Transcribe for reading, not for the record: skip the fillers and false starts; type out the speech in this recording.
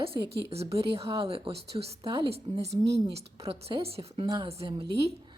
Які зберігали ось цю сталість, незмінність процесів на землі.